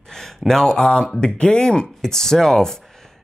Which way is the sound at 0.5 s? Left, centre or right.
Centre.